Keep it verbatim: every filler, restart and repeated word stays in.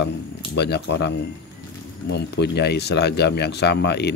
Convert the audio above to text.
Banyak orang mempunyai seragam yang sama.